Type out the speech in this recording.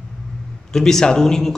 دول بيساعدوني. ممكن.